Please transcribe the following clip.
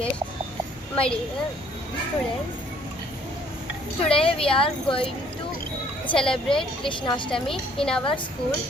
My dear students, today we are going to celebrate Krishnashtami in our school.